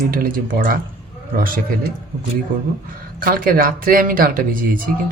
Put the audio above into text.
ডালের যে বড়া রসে ফেলে ওগুলি করব। কালকে রাত্রে আমি ডালটা ভিজিয়েছি, কিন্তু।